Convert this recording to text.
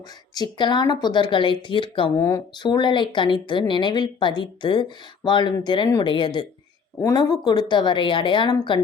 சிக்கலான புதிர்களை தீர்க்கவும், சூழலை கணித்து நினைவில் பதித்து வாழும் திறன் உடையது. உணவு கொடுத்தவரை அடையாளம்.